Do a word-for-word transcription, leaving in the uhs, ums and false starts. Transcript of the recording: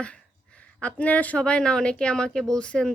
আপনারা সবাই না, অনেকে আমাকে বলছেন।